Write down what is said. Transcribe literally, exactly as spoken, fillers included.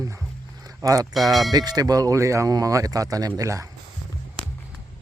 At ah, vegetable uli ang mga itatanim nila.